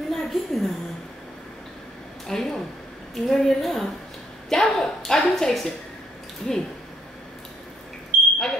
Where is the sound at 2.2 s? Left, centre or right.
Centre.